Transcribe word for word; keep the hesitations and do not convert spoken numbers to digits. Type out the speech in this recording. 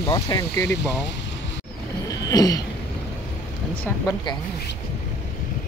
Bỏ xe kia đi bộ. Cảnh sát bến cảng.